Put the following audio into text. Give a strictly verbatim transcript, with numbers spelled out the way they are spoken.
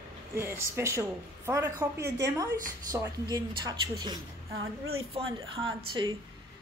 their special photocopier demos so I can get in touch with him. I really find it hard to.